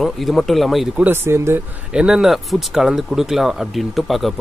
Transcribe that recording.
இது மட்டும் இல்லாமல் இது கூட சேர்ந்து என்னென்ன ஃபுட்ஸ் கலந்து கொடுக்கலாம் அப்படின்ட்டு பார்க்க.